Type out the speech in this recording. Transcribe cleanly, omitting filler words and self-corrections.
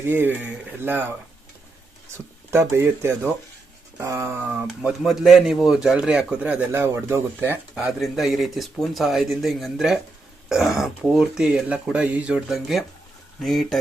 ಎಲ್ಲ ಸುತ್ತ ಬೇಯುತ್ತೆ ಅದು. ಮೊದಲೇ ನೀವು ಜಾಲರಿ ಹಾಕಿದ್ರೆ ಅದೆಲ್ಲ ಒಡೆದೋಗುತ್ತೆ. ಆದ್ರಿಂದ ಈ ರೀತಿ ಸ್ಪೂನ್ ಸಹಾಯದಿಂದ ಹಿಂಗಂದ್ರೆ ಪೂರ್ತಿ ಎಲ್ಲ ಕೂಡ ಈಜೊಡ್ದಂಗೆ ನೀಟಾಗಿ.